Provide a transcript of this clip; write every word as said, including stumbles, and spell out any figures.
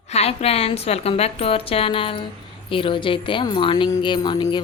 Hi friends, welcome back to our channel. ఈరోజైతే మార్నింగే మార్నింగే.